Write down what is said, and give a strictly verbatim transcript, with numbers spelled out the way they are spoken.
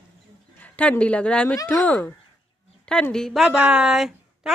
ठंडी लग रहा है मिट्टू, ठंडी। Bye bye.